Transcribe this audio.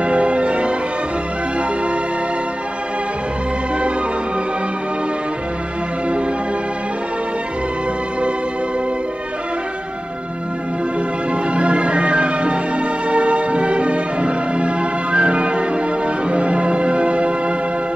(no speech)